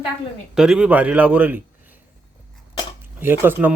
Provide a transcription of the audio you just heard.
टाकलं मी. तरी बी भारी लागू राहिली, एकच नंबर.